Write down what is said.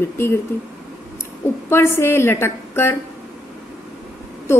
मिट्टी गिरती। ऊपर से लटक कर। तो।